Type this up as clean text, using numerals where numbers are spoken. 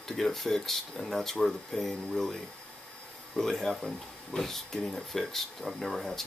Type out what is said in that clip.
To get it fixed, and that's where the pain really, really happened, was getting it fixed. I've never had